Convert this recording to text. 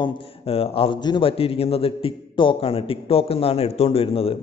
അർജുന് പറ്റിയിരിക്കുന്നത് ടിക്ടോക്കാണ്. TikTok എന്നാണ് എടുത്തുകൊണ്ട് വരുന്നത്.